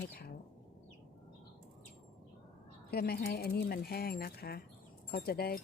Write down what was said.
ให้เขา เพื่อไม่ให้อันนี้มันแห้งนะคะ เขาจะได้